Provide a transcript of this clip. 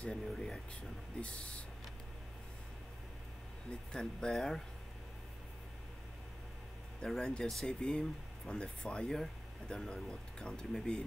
A new reaction of this little bear. The ranger saved him from the fire. I don't know in what country, maybe.